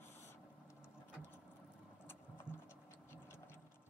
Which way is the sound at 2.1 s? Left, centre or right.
Left.